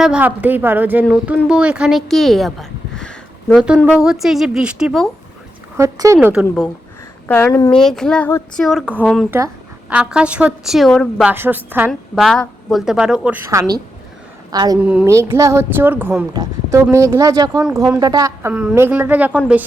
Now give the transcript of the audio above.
ভাবতেই পারো যে নতুন বউ এখানে কে আবার? নতুন বউ হচ্ছে এই যে বৃষ্টি বউ হচ্ছে নতুন বউ। কারণ মেঘলা হচ্ছে ওর ঘোমটা, আকাশ হচ্ছে ওর বাসস্থান বা বলতে পারো ওর স্বামী, আর মেঘলা হচ্ছে ওর ঘোমটা। তো মেঘলা যখন ঘোমটাটা, মেঘলাটা যখন বেশি।